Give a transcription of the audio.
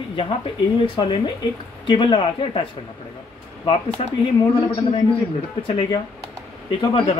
यहाँ पे AUX वाले में एक केबल लगा के अटैच करना पड़ेगा। वापस आप यही मोड वाला बटन दबाएंगे तो ये ब्लूटूथ पे चले गया। एक और बार।